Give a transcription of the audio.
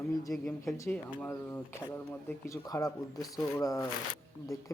আমি যে গেম খেলছি, আমার খেলার মধ্যে কিছু খারাপ উদ্দেশ্য ওরা দেখতে।